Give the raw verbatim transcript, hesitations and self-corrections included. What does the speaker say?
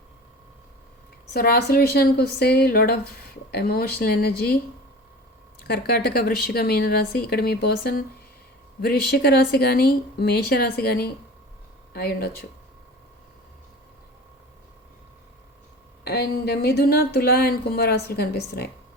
So రాసుల విషయానికి వస్తే lot of emotional energy. కర్కాటక, వృశ్చిక, మీనరాశి. ఇక్కడ మీ పర్సన్ వృశ్చిక రాశి కానీ మేషరాశి కానీ అయి ఉండొచ్చు. అండ్ మిథున, తుల అండ్ కుంభరాశులు కనిపిస్తున్నాయి.